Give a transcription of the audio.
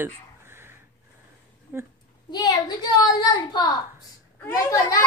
Yeah, look at all lollipops. Look at.